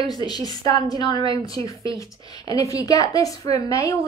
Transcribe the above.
That she's standing on her own 2 feet. And if you get this for a male